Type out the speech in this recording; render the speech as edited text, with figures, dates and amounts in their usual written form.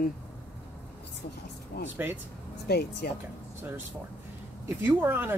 What's the last one? Spades? Spades, yeah. Okay, so there's four. If you were on a